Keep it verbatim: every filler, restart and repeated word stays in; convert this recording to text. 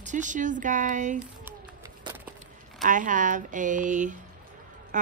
Tissues, guys. I have a